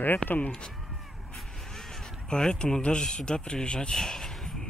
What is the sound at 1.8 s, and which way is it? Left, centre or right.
Speech, centre.